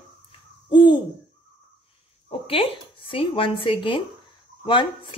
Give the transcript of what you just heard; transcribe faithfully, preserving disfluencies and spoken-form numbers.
U. Okay, see once again, one.